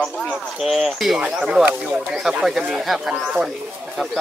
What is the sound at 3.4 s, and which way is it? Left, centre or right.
Speech, centre.